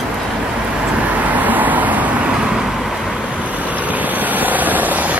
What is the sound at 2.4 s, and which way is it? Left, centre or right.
Vehicle, centre.